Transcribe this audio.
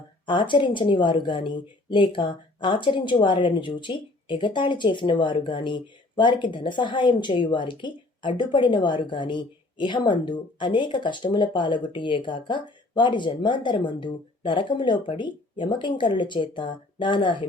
ఆచరించని వారు గాని, లేక ఆచరించు వారలను చూచి ఎగతాళి చేసిన వారు గాని, వారికి ధన సహాయం చేయు వారికి అడ్డుపడిన వారు గాని ఇహమందు అనేక కష్టముల పాలగుటియేగాక వారి జన్మాంతరమందు నరకములో పడి యమకింకరుల చేత నానా.